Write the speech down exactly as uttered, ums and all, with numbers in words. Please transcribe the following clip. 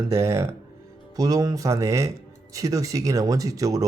근데 부동산의 취득 시기는 원칙적으로.